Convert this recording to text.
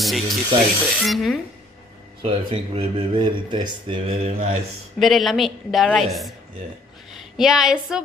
Inside. So I think will be very tasty, very nice. Very lami, the rice. Yeah. Yeah, it's so